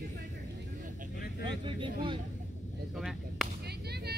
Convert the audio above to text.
Go back.